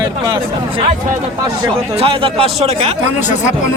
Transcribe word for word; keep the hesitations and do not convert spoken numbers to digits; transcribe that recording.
ছয় হাজার পাঁচশো টাকা।